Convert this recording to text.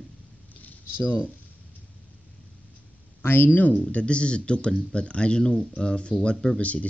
So I know that this is a token, but I don't know for what purpose it is.